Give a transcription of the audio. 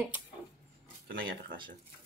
Toen nang yata kasya.